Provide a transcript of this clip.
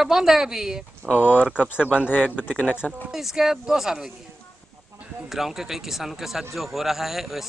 बंद है अभी ये। और कब से बंद है एक बत्ती कनेक्शन? इसके 2 साल हो गए। गांव के कई किसानों के साथ जो हो रहा है वैसे।